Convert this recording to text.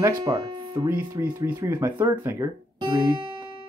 Next bar, 3, 3, 3, 3 with my third finger, 3,